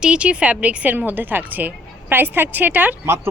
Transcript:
স্টিচি ফ্যাব্রিক্সের মধ্যে থাকছে। প্রাইস থাকছে এটার মাত্র।